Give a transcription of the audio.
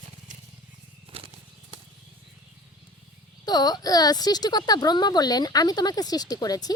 তো সৃষ্টিকর্তা ব্রহ্মা বললেন, আমি তোমাকে সৃষ্টি করেছি।